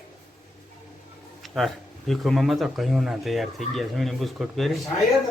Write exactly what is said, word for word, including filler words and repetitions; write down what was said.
હા, ભીખુ મામા તો કયું ના તૈયાર થઈ ગયા છે, એણે બુસ્કોટ પહેરી.